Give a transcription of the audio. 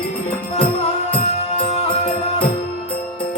दीपमाला.